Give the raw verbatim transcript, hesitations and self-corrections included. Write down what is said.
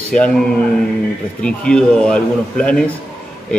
Se han restringido algunos planes.